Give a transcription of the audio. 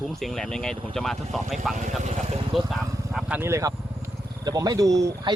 ทุ้มเสียงแหลมยังไงเดี๋ยวผมจะมาทดสอบให้ฟังเลยครับนี่ครับเป็นรถสามคันนี้เลยครับ เดี๋ยวผมให้ดูให้